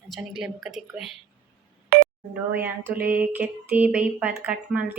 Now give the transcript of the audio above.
ಅಂಚ ನಿಕ್ಲೆ ಬೊಕ್ಕ ತಿಕ್ಕುವೆ. ಉಂಡು ಯಾನ್ ತೂಲೆ ಕೆತ್ತಿ ಬೇಯ್ಪಾದ್ ಕಟ್ ಮಲ್ತ್.